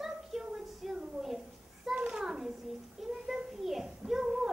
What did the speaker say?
Так його цілує, сама не з'їсть і не доп'є, його.